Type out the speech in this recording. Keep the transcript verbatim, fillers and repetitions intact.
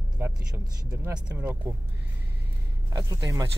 W dwa tysiące siedemnastym roku. A tutaj macie